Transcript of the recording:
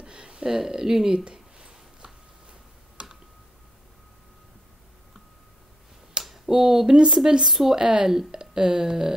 l'unité. وبالنسبة للسؤال.